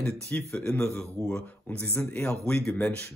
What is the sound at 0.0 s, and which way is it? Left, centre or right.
Speech, centre.